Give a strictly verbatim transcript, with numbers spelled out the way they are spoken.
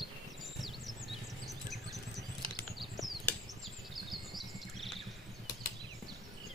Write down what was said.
(no speech)